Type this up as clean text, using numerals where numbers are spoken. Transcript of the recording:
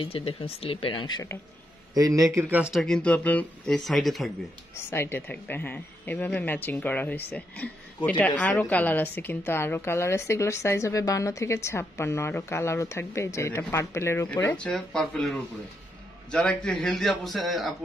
এই যে দেখুন স্লিপের অংশটা, এই নেকের কাজটা কিন্তু আপনার এই সাইডে থাকবে, সাইডে থাকবে। হ্যাঁ, এভাবে ম্যাচিং করা হয়েছে। এটা আরো কালার আছে, কিন্তু আরো কালার আছে। এগুলোর সাইজ হবে 52 থেকে 56। আরো কালারও থাকবে। এই যে এটা পার্পেলের উপরে, হচ্ছে পার্পেলের উপরে। যারা একটু হেলদি আপু।